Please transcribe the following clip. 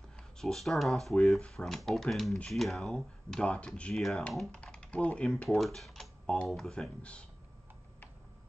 So we'll start off with from opengl.gl, we'll import all the things.